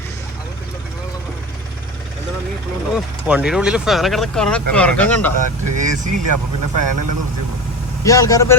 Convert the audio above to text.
വണ്ടിയുടെ ഉള്ളിൽ ഫാനൊക്കെ കിടന്ന് കറക്കം കണ്ട. AC ഇല്ല, അപ്പൊ പിന്നെ ഫാനല്ലേ നിർത്തിയുള്ളൂ. ഈ ആൾക്കാരുടെ പേര്.